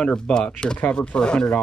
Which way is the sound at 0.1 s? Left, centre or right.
Centre.